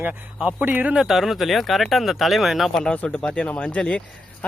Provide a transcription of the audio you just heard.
அப்படி இருந்த தருணத்துலையும் கரெக்டாக அந்த தலைவன் என்ன பண்ணுறான்னு சொல்லிட்டு பார்த்தீங்கன்னா நம்ம அஞ்சலி.